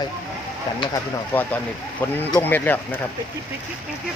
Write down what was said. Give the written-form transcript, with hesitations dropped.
กันนะครับพี่น้องเพราะว่าตอนนี้ฝนลงเม็ดแล้วนะครับ